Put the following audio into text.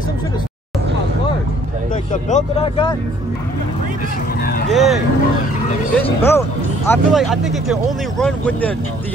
Some shit is my car. Like the belt that I got. Yeah. This belt, I feel like, I think it can only run with the